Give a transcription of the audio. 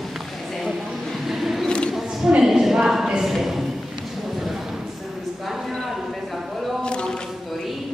Prezent. Spune-ne ceva despre tine. Sunt în Spania, lucrez acolo, m-am căsătorit.